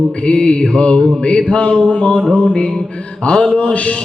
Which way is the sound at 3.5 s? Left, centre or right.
Left.